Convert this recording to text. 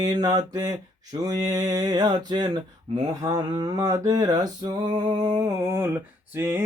মদিনাতে শুয়ে আছেন মুহাম্মদ রাসূল।